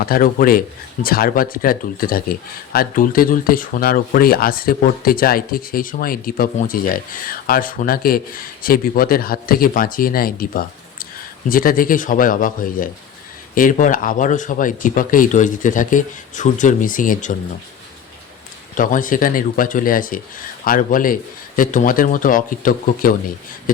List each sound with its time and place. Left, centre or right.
0.0 s speech: left
18.8 s speech: left